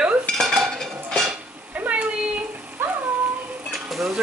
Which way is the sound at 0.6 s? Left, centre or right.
Centre.